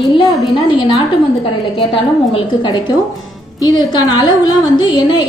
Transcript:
இல்லை அப்படின்னா நீங்கள் நாட்டு மருந்து கடையில் கேட்டாலும் உங்களுக்கு கிடைக்கும். இதற்கான அளவுலாம் வந்து என்ன.